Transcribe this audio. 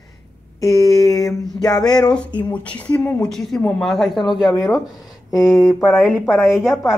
Llaveros y muchísimo, muchísimo más. Ahí están los llaveros para él y para ella.